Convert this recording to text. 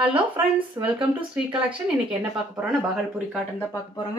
Hello friends, welcome to Sri Collection. இன்னைக்கு என்ன பார்க்க போறோம்னா பாகல்பூரி காட்டன் தான் பார்க்க போறோங்க.